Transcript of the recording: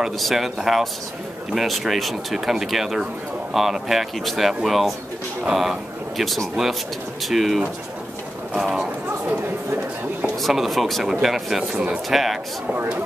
Of the Senate, the House, the administration to come together on a package that will give some lift to some of the folks that would benefit from the tax.